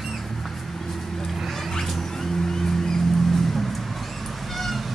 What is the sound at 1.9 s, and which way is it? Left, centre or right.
Vehicle, centre.